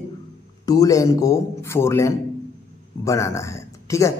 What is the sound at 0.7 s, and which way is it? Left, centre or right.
Speech, centre.